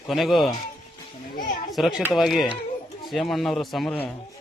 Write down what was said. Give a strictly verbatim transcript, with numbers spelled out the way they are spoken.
ಕೊನೆಗೂ ಸುರಕ್ಷಿತವಾಗಿ C M ಅಣ್ಣವರು ಸಮರ.